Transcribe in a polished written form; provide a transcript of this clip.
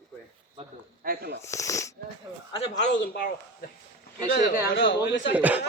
বাদ দাও। এই খেলো। আচ্ছা, ভালো ওজন পারো। হ্যাঁ, সেটাই আমি তো বলছি।